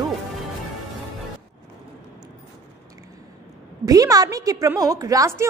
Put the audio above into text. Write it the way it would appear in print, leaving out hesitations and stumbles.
Bhim army के प्रमुख राष्ट्रीय।